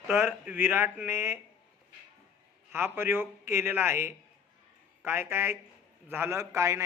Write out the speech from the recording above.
तर विराटने हा प्रयोग केलेला आहे. काय काय झालं, काय नाही.